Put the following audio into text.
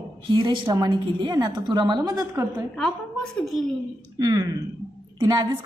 ही रेष रमाने केली आणि आता तू रमाला मदत करतोय. आपण कसं दिली? तिने आधीच.